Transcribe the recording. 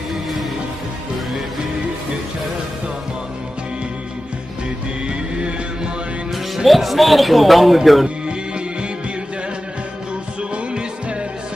Öyle bir geçer zaman ki dediğim aynı Şuradan mı gördün? Birden dursun istersin.